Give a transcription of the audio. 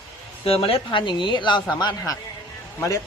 เกิดเมล็ดพันธุ์อย่างนี้เราสามารถหัก เมล็ด